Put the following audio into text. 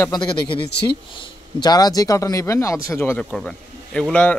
আপনাদেরকে দেখিয়ে দিচ্ছি, যারা যে কালারটা নেবেন আমাদের সাথে যোগাযোগ করবেন। এগুলার